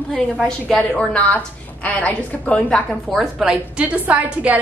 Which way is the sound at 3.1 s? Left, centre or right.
Centre.